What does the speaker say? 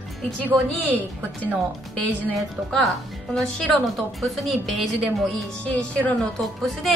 いちごにこっちのベージュのやつとか、この白のトップスにベージュでもいいし、白のトップスで。